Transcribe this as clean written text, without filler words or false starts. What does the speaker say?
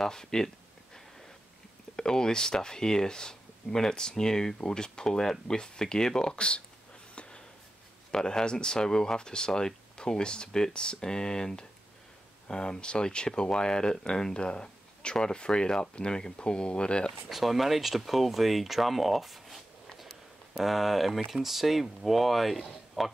All this stuff here, when it's new, will just pull out with the gearbox, but it hasn't, so we'll have to slowly pull this to bits and slowly chip away at it and try to free it up, and then we can pull all it out. So I managed to pull the drum off, and we can see why I